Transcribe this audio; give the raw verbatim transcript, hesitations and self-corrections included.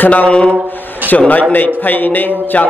ក្នុងចំណុចនៃភ័យនេះចង់